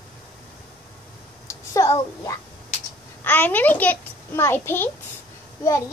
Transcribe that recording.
So, yeah. I'm going to get my paints ready.